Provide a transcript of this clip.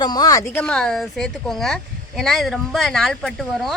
அதிகமாக சேர்த்துக்கோங்க. ஏன்னா இது ரொம்ப நாள் பட்டு வரும்.